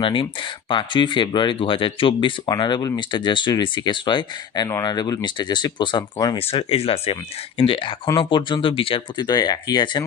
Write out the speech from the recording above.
শুনানি 5ই ফেব্রুয়ারি 2024, Honourable Mister Justice Hrishikesh Roy and Honourable Mister Justice Prashant Kumar মিশ্রের এজলাসে। কিন্তু এখনও পর্যন্ত বিচারপতিদ্বয় একই আছেন।